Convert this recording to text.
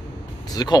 直控。